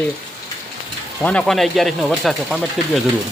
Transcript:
કોને કોને અગિયારસનો વરસાદ છે, કોમેન્ટ કરજો જરૂર.